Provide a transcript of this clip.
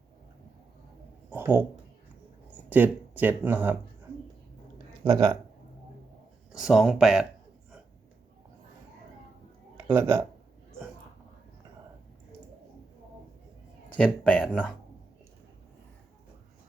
677 นะครับ แล้วก็ 28 แล้วก็ 78 เนาะ